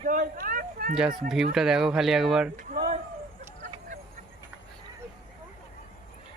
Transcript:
Just ভিউটা দেখো খালি একবার।